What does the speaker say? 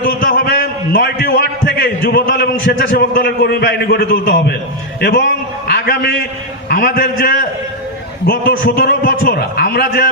তুলতে হবে। 9টি ওয়ার্ড থেকেই যুবদল এবং স্বেচ্ছাসেবক দলের কর্মী বাহিনী গড়ে তুলতে হবে। এবং আগামী আমাদের যে গত 17 বছর আমরা যে